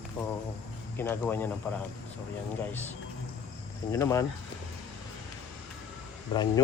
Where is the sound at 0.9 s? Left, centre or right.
Centre.